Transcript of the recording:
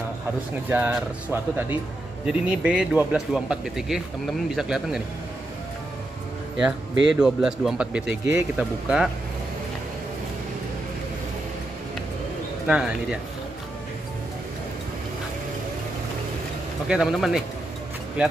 Harus ngejar sesuatu tadi. Jadi ini B1224 BTG, teman-teman bisa kelihatan nggak nih? Ya, B1224 BTG kita buka. Nah, ini dia. Oke teman-teman nih.